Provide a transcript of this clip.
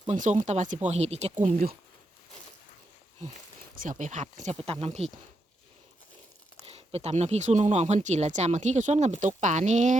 เบิ่งทรงแต่ว่าสิพอเห็ดอีกจะกลุ่มอยู่ เสี่ยวไปผัดเสี่ยวไปตำน้ำพริก ไปตำน้ำพริกสู้น้องๆเพิ่นจินละจ้าบางทีก็ชวนกันไปตกปลาแน่